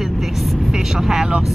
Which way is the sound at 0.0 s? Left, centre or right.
Centre.